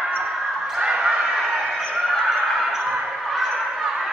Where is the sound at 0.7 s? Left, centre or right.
Right.